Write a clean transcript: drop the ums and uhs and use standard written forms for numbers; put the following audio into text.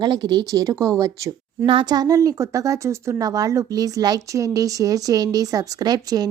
మంగళగిరి చేరుకోవచ్చు. నా ఛానల్ని కొత్తగా చూస్తున్న వాళ్ళు ప్లీజ్ లైక్ చేయండి, షేర్ చేయండి, సబ్స్క్రైబ్ చేయండి.